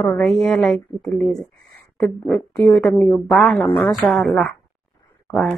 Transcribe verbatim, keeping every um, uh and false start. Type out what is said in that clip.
Rek yee lay utiliser, te yooyu tamit yu baax la, macha Allah, waaw.